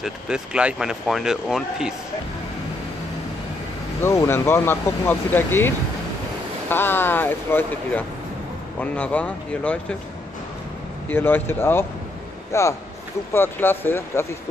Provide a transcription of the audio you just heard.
Bis gleich, meine Freunde, und Peace. So, dann wollen wir mal gucken, ob es wieder geht. Ah, es leuchtet wieder. Wunderbar, hier leuchtet. Hier leuchtet auch. Ja, super klasse, dass ich so